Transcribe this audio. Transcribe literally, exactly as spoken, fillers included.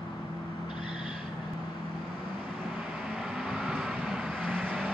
(no speech)